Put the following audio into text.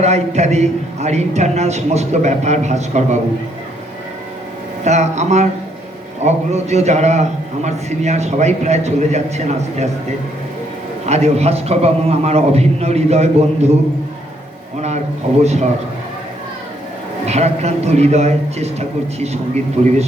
ইত্যাদি আর ইন্টারনাল সমস্ত ব্যাপার ভাস্করবাবু। তা আমার অগ্রজ যারা, আমার সিনিয়র সবাই প্রায় চলে যাচ্ছেন আস্তে আস্তে। আজ ভাস্করবাবু আমার অভিন্ন হৃদয় বন্ধু, ওনার অবসর, ভারাক্রান্ত হৃদয়, চেষ্টা করছি সঙ্গীত পরিবেশন।